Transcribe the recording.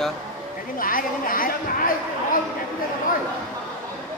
Kẹp chân lại, kẹp chân lại.